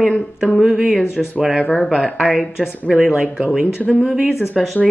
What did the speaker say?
The movie is just whatever, but I just really like going to the movies, especially